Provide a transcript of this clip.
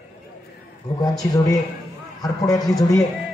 दोघांची जोडी आहे, हरपुड्यातली जोडी आहे.